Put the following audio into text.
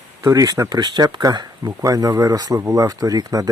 Торічна прищепка буквально виросла була вторік на.